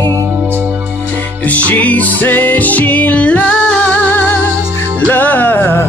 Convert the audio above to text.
She says she loves, love.